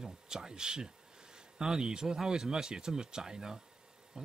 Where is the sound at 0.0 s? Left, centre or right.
Centre.